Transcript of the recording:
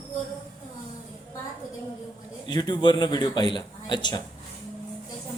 वरून पाहत होते व्हिडिओमध्ये. यूट्यूबवरनं व्हिडिओ पाहिला. अच्छा. आणि त्याच्या.